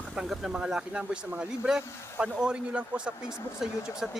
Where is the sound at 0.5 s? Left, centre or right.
Centre.